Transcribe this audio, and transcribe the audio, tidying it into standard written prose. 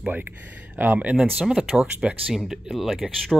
Bike. And then some of the torque specs seemed like extraordinary.